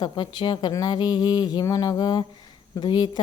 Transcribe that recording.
तपश्चर्या करणारी ही हिमनग दुहिता.